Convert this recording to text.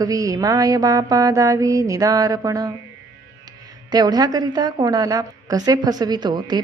माय बापा दावी निदारपण. तेवढ्याकरिता कोणाला कसे फसवितो ते.